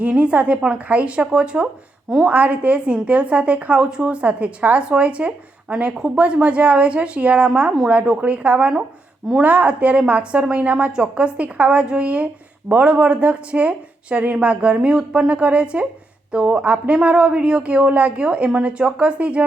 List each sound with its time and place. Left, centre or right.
0.0 s a woman's voice: centre